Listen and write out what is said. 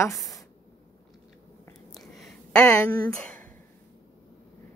And.